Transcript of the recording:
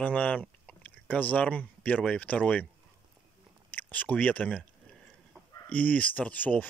Сторона казарм, первой и второй, с кюветами и с торцов.